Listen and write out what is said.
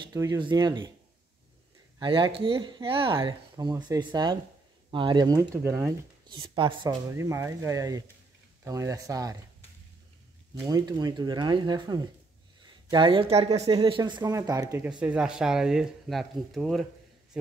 Estúdiozinho ali. Aí aqui é a área, como vocês sabem, uma área muito grande, espaçosa demais. Olha aí o tamanho dessa área. Muito, muito grande, né, família? E aí eu quero que vocês deixem nos comentários o que que vocês acharam aí da pintura. Se